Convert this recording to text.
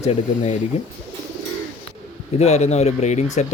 എടുക്കുന്നതായിരിക്കും. ഇത് വരുന്ന ഒരു ബ്രീഡിംഗ് സെറ്റ്.